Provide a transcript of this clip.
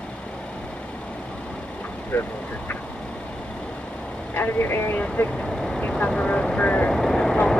Out of your area, 6 Copper Road for.